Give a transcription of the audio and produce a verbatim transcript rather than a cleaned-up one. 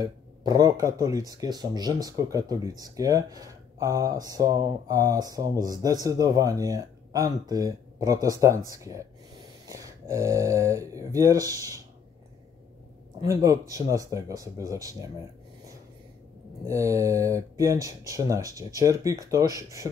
Prokatolickie, są rzymskokatolickie, a są, a są zdecydowanie antyprotestanckie. Wiersz do trzynastego sobie zaczniemy. pięć trzynaście. Cierpi ktoś wśród